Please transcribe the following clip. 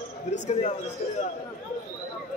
Risk.